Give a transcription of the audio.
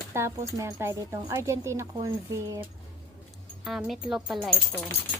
Tapos, meron tayo ditong Argentina corned beef. Meatloaf pala ito.